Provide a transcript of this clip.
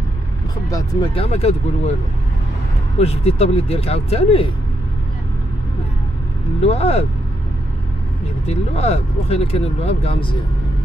مخبع تما كاع ما كتقول والو. واش جبتي الطابليت ديالك عاوتاني؟ اللعاب، جبتي اللعاب، واخا الا كان اللعاب كاع مزيان.